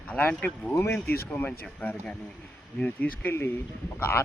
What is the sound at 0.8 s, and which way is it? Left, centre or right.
Speech, left.